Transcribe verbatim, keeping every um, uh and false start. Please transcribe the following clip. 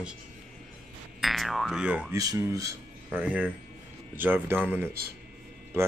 But yeah, these shoes right here, the Jive Dominance.